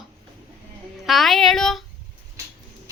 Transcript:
Hi ಹೇಳು.